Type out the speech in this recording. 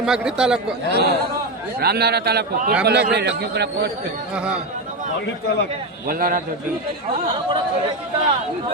Magadi taluk. Ramanagara taluk, Ramanagara. Lakshmipura post. ಹಾಂ ಹಾಂ. ಗೊಲ್ಲಾರ ದೊಡ್ಡ.